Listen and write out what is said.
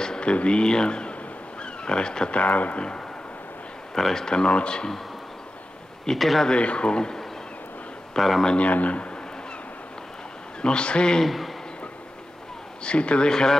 Este día, para esta tarde, para esta noche, y te la dejo para mañana. No sé si te dejará.